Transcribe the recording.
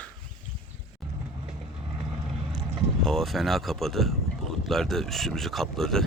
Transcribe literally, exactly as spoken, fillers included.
Hava fena kapadı. Bulutlar da üstümüzü kapladı.